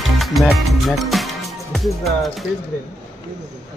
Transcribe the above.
Matte, matte. This is space grey.